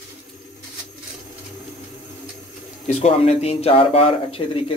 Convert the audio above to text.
इसको हमने 3-4 बार अच्छे तरीके।